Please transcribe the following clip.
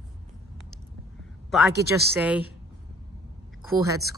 But I could just say, Coolhead School.